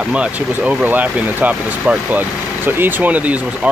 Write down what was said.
Much. It was overlapping the top of the spark plug. So each one of these was